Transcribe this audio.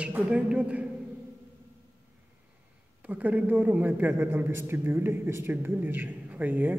Куда идет? По коридору мы опять в этом вестибюле, вестибюле же фойе.